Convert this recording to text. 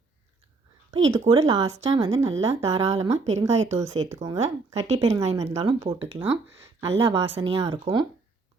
இப்போ இது கூட லாஸ்ட்டாக வந்து நல்லா தாராளமாக பெருங்காயத்தூள் சேர்த்துக்கோங்க. கட்டி பெருங்காயம் இருந்தாலும் போட்டுக்கலாம், நல்லா வாசனையாக இருக்கும்.